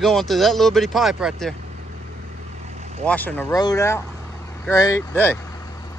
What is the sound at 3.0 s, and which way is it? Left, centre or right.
Speech, centre.